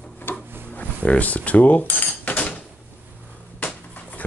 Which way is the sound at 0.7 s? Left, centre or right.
Left.